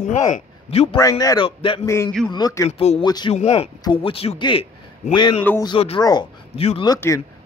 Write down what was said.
Want. You bring that up, that means you looking for what you want, for what you get. Win, lose, or draw. You looking.